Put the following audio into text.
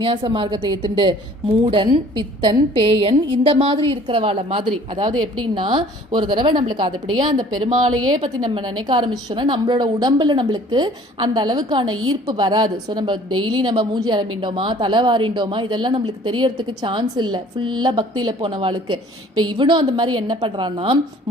சன்னியாச மார்க்கத்தை ஏத்துண்டு மூடன், பித்தன், பேயன் இந்த மாதிரி இருக்கிறவாள மாதிரி. அதாவது எப்படின்னா, ஒரு தடவை நம்மளுக்கு அதுபடியே அந்த பெருமாளையே பத்தி நம்ம நினைக்க ஆரம்பிச்சோம்னா நம்மளோட உடம்புல நம்மளுக்கு அந்த அளவுக்கான ஈர்ப்பு வராது. ஸோ நம்ம டெய்லி நம்ம மூஞ்சி அலம்பிண்டோமா, தலை வாரிண்டோமா, இதெல்லாம் நம்மளுக்கு தெரியறதுக்கு சான்ஸ் இல்லை. ஃபுல்லா பக்தியில போனவாளுக்கு. இப்போ இவனும் அந்த மாதிரி என்ன பண்றான்னா,